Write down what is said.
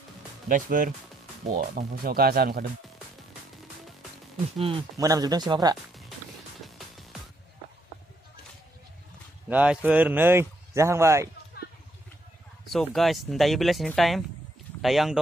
गाइसफोर। दंफां सिङाव गाजा नुखादों, मोनामजोबदों सैमाफ्रा। गाइसफोर नै जाहांबाय। स' गाइस दायो बेलासिनि टाइम, दायो आं।